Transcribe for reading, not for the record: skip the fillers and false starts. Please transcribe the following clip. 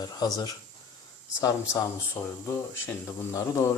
Hazır. Sarımsağımız soyuldu. Şimdi bunları doğru.